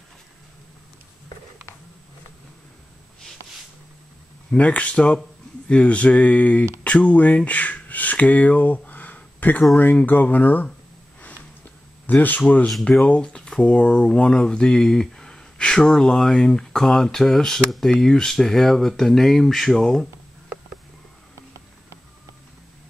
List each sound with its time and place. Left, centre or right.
4.6 s speech: left
12.1 s speech: left; by 20.1 s centre